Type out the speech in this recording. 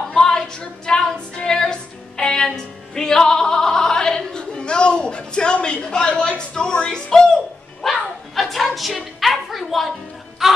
My trip downstairs and beyond? No, tell me, I like stories. Oh, well, attention everyone.